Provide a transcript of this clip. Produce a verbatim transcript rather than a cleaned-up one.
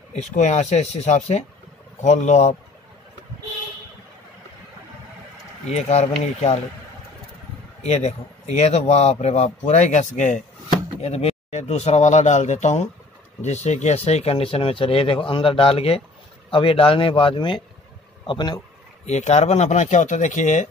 इसको यहाँ से इस हिसाब से खोल लो आप। ये कार्बन ये क्या ले, ये देखो, ये तो बाप रे बाप पूरा ही घस गए। ये तो ये दूसरा वाला डाल देता हूँ जिससे कि सही कंडीशन में चले। ये देखो अंदर डाल के, अब ये डालने के बाद में अपने ये कार्बन अपना क्या होता है, देखिए।